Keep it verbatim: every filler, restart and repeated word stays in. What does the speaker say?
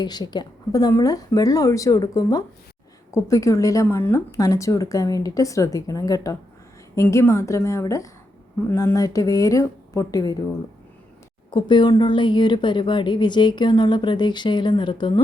പ്രതീക്ഷിക്കാം. അപ്പോൾ നമ്മൾ വെള്ളം ഒഴിച്ചു കൊടുക്കുമ്പോൾ കുപ്പിക്കുള്ളിലെ മണ്ണും നനച്ചു കൊടുക്കാൻ വേണ്ടിയിട്ട് ശ്രദ്ധിക്കണം കേട്ടോ. എങ്കിൽ മാത്രമേ അവിടെ നന്നായിട്ട് വേര് പൊട്ടി വരുള്ളൂ. കുപ്പി കൊണ്ടുള്ള ഈ ഒരു പരിപാടി വിജയിക്കുമെന്നുള്ള പ്രതീക്ഷയിൽ നിർത്തുന്നു.